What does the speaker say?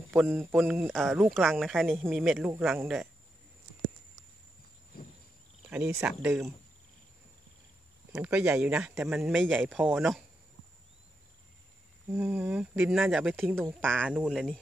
ปนลูกรังนะคะ นี่มีเม็ดลูกรังด้วย อันนี้สระเดิม มันก็ใหญ่อยู่นะ แต่มันไม่ใหญ่พอเนาะ ดินน่าจะเอาไปทิ้งตรงป่านู่นเลยนี่